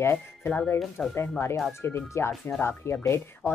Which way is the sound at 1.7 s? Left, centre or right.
Left.